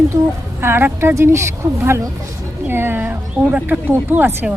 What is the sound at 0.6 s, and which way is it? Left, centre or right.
Speech, right.